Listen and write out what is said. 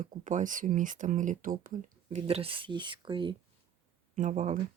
Окупацію міста Мелітополь від російської навали.